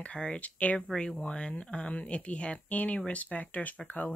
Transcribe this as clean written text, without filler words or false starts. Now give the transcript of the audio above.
Encourage everyone, if you have any risk factors for colon